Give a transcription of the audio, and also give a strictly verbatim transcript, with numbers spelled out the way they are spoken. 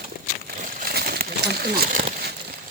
Bukan ko na.